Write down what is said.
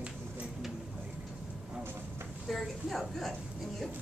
That they can, like, I don't know. Very good. No, good. And you?